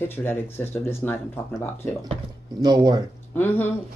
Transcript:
Picture that exists of this night I'm talking about too. No way. Mm-hmm.